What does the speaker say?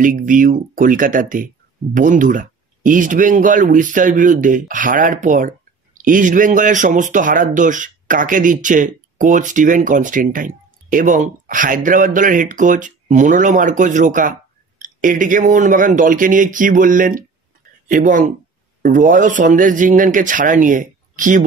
League view কলকাতাতে। বন্ধুরা, ইস্টবেঙ্গল উড়িষ্যার বিরুদ্ধে হারার পর ইস্টবেঙ্গলের সমস্ত হারার দোষ কাকে দিচ্ছে কোচ স্টিভেন কনস্টেন্টাইন এবং হায়দ্রাবাদ দলের হেড কোচ মনোলো মার্কোজ রোকা এটিকে মোহনবাগান দলকে নিয়ে কি বললেন এবং রয় ও সন্দেশ ঝিঙ্গানকে ছাড়া নিয়ে কি।